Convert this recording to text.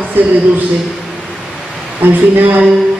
Se reduce. Al final,